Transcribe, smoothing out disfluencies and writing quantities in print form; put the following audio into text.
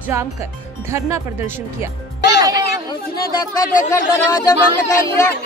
जाम कर धरना प्रदर्शन किया। उसने धक्का देकर दरवाजा बंद कर लिया।